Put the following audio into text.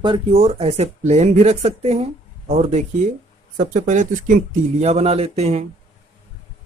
ऊपर की ओर ऐसे प्लेन भी रख सकते हैं। और देखिए सबसे पहले तो इसकी हम तीलियां बना लेते हैं।